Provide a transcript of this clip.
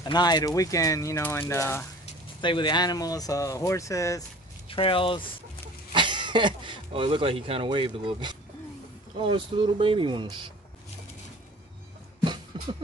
A night or weekend, you know, and stay with the animals, horses, trails. Oh, it looked like he kind of waved a little bit. Oh, it's the little baby ones.